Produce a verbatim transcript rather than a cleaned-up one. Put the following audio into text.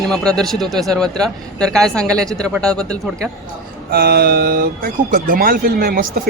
Cinema प्रदर्शित होतोय सर्वत्र, तर काय सांगाल या चित्रपटाबद्दल थोडक्यात? अं, काय खूप धमाल फिल्म आहे, मस्त.